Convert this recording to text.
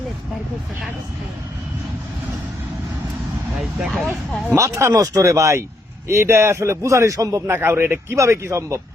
মাথা নষ্ট রে ভাই, এটা আসলে বোঝানো সম্ভব না কাউরে, এটা কিভাবে কি সম্ভব।